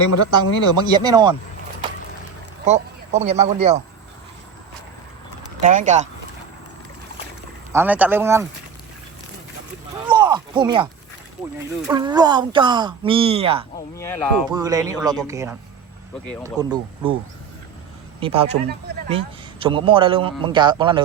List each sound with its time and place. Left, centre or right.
0.3 s speech: centre
2.6 s speech: centre
5.5 s speech: right
7.7 s speech: centre
10.1 s a sound: centre
11.9 s speech: centre
13.7 s speech: centre
14.5 s speech: centre
18.2 s speech: centre